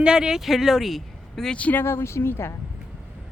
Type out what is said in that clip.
옛날의 갤러리 여기 지나가고 있습니다.